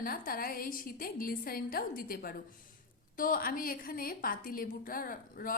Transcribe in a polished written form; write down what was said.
না, তারা এই শীতে গ্লিসারিনটাও দিতে পারো। তো আমি এখানে পাতি লেবুটার রস।